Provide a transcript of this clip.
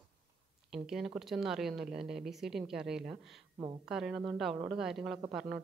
എനിക്കിതിനെക്കുറിച്ചൊന്നും അറിയൊന്നുമില്ല, അതിന്റെ ABCD എനിക്കറിയില്ല. മോൾക്ക് അറിയണതുകൊണ്ട് അവളോട് കാര്യങ്ങളൊക്കെ പറഞ്ഞു.